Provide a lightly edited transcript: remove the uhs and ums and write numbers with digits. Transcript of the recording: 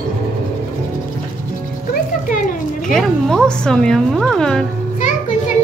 ¿Cómo está todo? ¡Qué hermoso, mi amor! ¿Sabes?